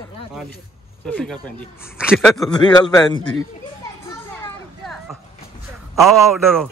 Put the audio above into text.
हाँ जी, सत श्री अकाल भैन जी। क्या सत श्री अकाल बहन जी। आओ आओ, डरो।